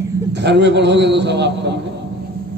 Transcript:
घर में पढ़ोगे तो सवाब कम है।